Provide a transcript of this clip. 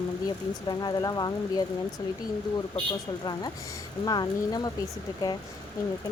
சம்மந்தி அப்படின்னு சொல்கிறாங்க. அதெல்லாம் வாங்க முடியாதுங்கன்னு சொல்லிட்டு இந்து ஒரு பக்கம் சொல்கிறாங்க. அம்மா நீ என்னம்மா பேசிகிட்டு இருக்க? எங்களுக்கு.